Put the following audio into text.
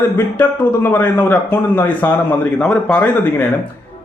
Bitter truth എന്ന് പറയുന്ന ഒരു അക്കൗണ്ടിൽ നിന്നാണ് ഈ സാധനം വന്നിരിക്കുന്നത്. അവർ പറയുന്നത് ഇങ്ങനെയാണ്.